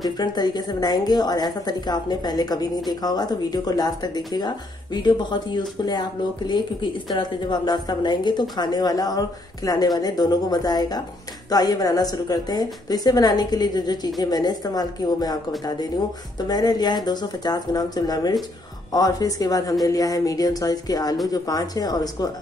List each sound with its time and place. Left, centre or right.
0.0 s a woman's voice: left
16.3 s a woman's voice: left